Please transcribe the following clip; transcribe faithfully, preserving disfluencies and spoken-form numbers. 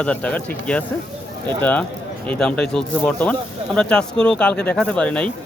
হাজার টাকা ঠিকই আছে, এটা এই দামটাই চলতেছে বর্তমান। আমরা চাষ করেও কালকে দেখাতে পারি নাই।